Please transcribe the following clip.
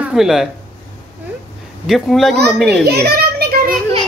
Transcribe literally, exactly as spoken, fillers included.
मिला है, गिफ्ट मिला है कि मम्मी ने ले लिया? अपने घर।